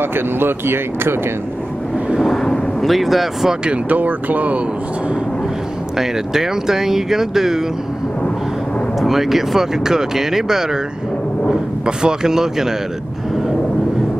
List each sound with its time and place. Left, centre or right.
0.0 s speech: right
2.1 s vehicle: centre
2.8 s speech: centre
3.6 s speech: right
5.9 s speech: centre
9.0 s speech: centre
11.8 s speech: centre